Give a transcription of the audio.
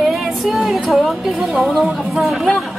수요일에 저희와 함께 해주셔서 너무너무 감사하고요.